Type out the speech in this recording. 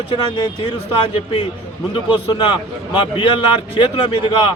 వచ్చినా నేను తీరుస్తా అని చెప్పి ముందుకు వస్తున్న మా బిఎల్ఆర్ చేతుల మీదుగా.